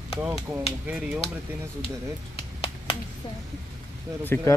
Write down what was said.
Todo como mujer y hombre tienen sus derechos. Exacto. Pero Sí,